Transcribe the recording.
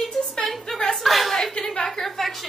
To spend the rest of my life getting back her affection.